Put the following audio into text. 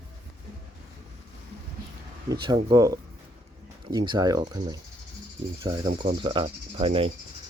นี่ช่างก็ ยิงทรายออกข้างใน ยิงทรายทำความสะอาดภายใน